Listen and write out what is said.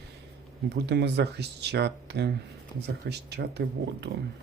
Будемо захищати воду.